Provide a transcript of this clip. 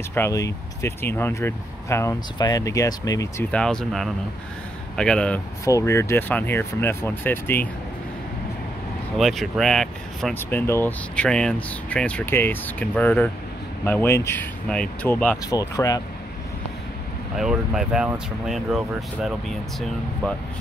It's probably 1,500 pounds if I had to guess, maybe 2,000, I don't know. I got a full rear diff on here from an F-150, electric rack, front spindles, transfer case, converter, my winch, my toolbox full of crap. I ordered my valance from Land Rover, so that'll be in soon, but